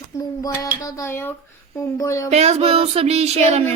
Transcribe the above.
Mum boyada da yok. Mum boya. Beyaz boya olsa bile işe yaramıyor.